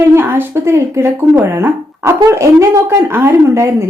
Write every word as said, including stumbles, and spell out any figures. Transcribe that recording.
കഴിഞ്ഞ് ആശുപത്രിയിൽ കിടക്കുമ്പോഴാണ്. അപ്പോൾ എന്നെ നോക്കാൻ ആരും ഉണ്ടായിരുന്നില്ല.